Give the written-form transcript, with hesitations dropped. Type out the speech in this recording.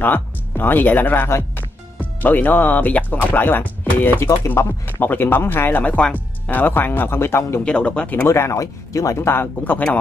Đó, đó như vậy là nó ra thôi. Bởi vì nó bị giặt con ốc lại các bạn, thì chỉ có kìm bấm, một là kìm bấm, hai là máy khoan. Máy khoan mà khoan bê tông dùng chế độ đục á, thì nó mới ra nổi, chứ mà chúng ta cũng không thể nào.